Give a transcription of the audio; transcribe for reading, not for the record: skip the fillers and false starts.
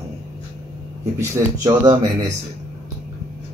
कि पिछले 14 महीने से।